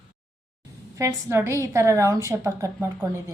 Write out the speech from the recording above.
Friends ನೋಡಿ, ಈ ಥರ ರೌಂಡ್ ಶೇಪಾಗಿ ಕಟ್ ಮಾಡ್ಕೊಂಡಿದ್ದೀನಿ.